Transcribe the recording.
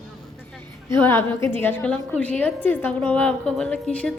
এবার আমি ওকে জিজ্ঞাসা করলাম খুশি হচ্ছিস? তখন ও আবার আমাকে বললো কিসের?